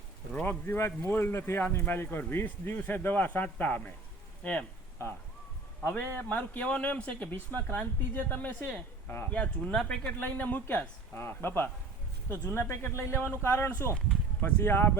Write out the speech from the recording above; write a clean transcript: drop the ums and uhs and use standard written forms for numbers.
રોગ જીવાત મૂળ નથી આની માલિકો. 20 દિવસે દવા છાંટતા અમે. એમ? હા. હવે મારું કહેવાનું એમ છે કે ભીષ્મા ક્રાંતિ જે તમે છે એ આ જૂના પેકેટ લઈને મૂક્યા છે. બાપા, તો જૂના પેકેટ લઈ લેવાનું કારણ શું? પછી આ.